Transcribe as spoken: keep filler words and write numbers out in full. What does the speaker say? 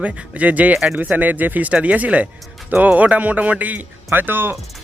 যে যে অ্যাডমিশানের যে ফিসটা দিয়েছিলে, তো ওটা মোটামুটি হয়তো।